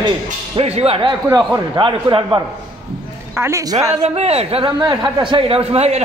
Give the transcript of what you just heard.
كل واحد هاي كلها خرجت، هذه كلها البر. علاش؟ لا ماش، هذا ماش حتى شيء، لا مش مهيئ.